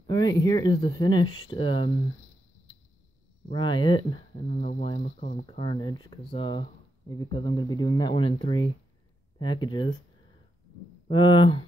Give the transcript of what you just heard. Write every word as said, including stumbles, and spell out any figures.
Alright, here is the finished um, Riot. I don't know why I almost called him Carnage, because uh, maybe because I'm going to be doing that one in three packages. Uh,